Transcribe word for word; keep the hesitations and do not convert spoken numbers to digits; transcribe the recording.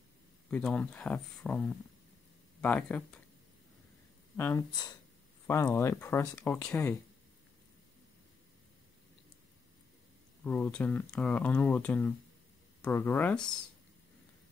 We don't have from backup. And finally press OK. Rooting, uh, unrooting progress.